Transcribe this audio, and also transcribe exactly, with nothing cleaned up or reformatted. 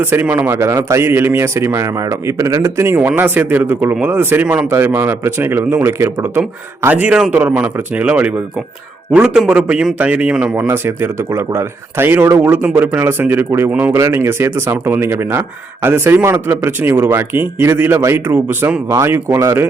செரிமானம் ஆகாது. ஆனால் தயிர் எளிமையாக செரிமானம் ஆகிடும். இப்போ ரெண்டுத்தையும் நீங்கள் ஒன்றா சேர்த்து எடுத்துக்கொள்ளும் போது அது செரிமானம் தொடர்பான பிரச்சனைகளை வந்து உங்களுக்கு ஏற்படுத்தும், அஜீரணம் தொடர்பான பிரச்சனைகளை வழிவகுக்கும். உளுத்தம் பருப்பையும் தயிரையும் நம்ம ஒன்றா சேர்த்து எடுத்துக்கொள்ளக்கூடாது. தயிரோட உளுத்தம் பருப்பினால் செஞ்சிருக்கக்கூடிய உணவுகளை நீங்கள் சேர்த்து சாப்பிட்டு வந்தீங்க அப்படின்னா அது செரிமானத்தில் பிரச்சனையை உருவாக்கி இறுதியில் வயிற்று உப்புசம், வாயு கோளாறு.